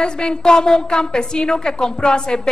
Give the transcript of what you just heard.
Ven cómo un campesino que compró hace